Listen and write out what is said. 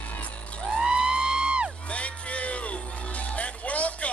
Thank you, and welcome.